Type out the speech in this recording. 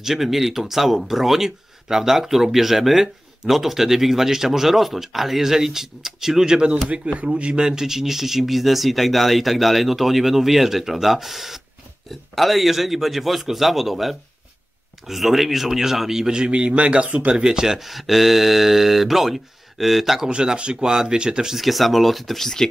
Będziemy mieli tą całą broń, prawda, którą bierzemy, no to wtedy WIG20 może rosnąć. Ale jeżeli ci ludzie będą zwykłych ludzi męczyć i niszczyć im biznesy i tak dalej, no to oni będą wyjeżdżać, prawda? Ale jeżeli będzie wojsko zawodowe z dobrymi żołnierzami i będziemy mieli mega super, wiecie, broń, taką, że na przykład, wiecie, te wszystkie samoloty, te wszystkie